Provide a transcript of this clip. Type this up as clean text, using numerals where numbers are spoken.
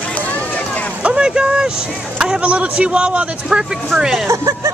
Oh my gosh! I have a little chihuahua that's perfect for him.